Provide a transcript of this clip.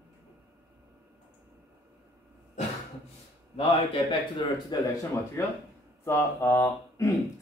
Now I get back to the lecture material. So.